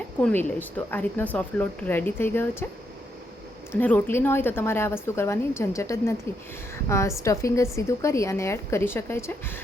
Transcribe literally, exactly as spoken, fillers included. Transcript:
કૂણવી લઈશ. તો આ રીતનો સોફ્ટ લોટ રેડી થઈ ગયો છે. અને રોટલીનો હોય તો તમારે આ વસ્તુ કરવાની ઝંઝટ જ નથી, સ્ટફિંગ જ સીધું કરી અને એડ કરી શકાય છે.